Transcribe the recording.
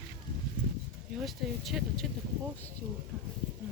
І ось цей очиток повсюду.